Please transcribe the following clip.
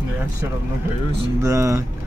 Но я все равно боюсь. Да.